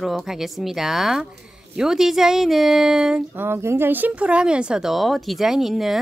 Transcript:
하겠습니다. 요 디자인은 굉장히 심플하면서도 디자인이 있는.